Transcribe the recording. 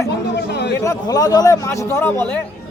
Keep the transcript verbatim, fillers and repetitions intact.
এটা খোলা জলে মাছ ধরা বলে।